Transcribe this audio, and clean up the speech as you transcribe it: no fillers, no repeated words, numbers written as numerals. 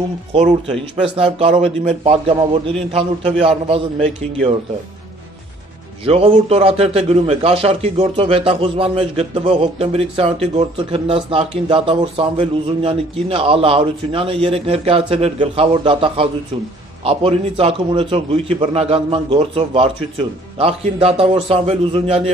խորհուրդը, ինչպես նաև կարող է դիմել պատգամավորների ընդհանուր թվի առնվազն 1/5-ը։ Ժողովուրդ օրաթերթը գրում է. Կաշառքի գործով հետախուզման մեջ գտնվող հոկտեմբերի 27-ի գործը քննած նախկին դատավոր Սամվել Ուզունյանի կինը Ալլա Հարությունյանը երեկ ներկայացել էր գլխավոր դատախազություն՝ ապօրինի ծագում ունեցող գույքի բռնագանձման գործով վարչություն։ Նախկին դատավոր Սամվել Ուզունյանի։